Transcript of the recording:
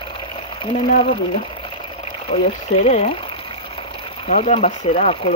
Ngenda naaba bino. Oyo sere nabagamba sere akola.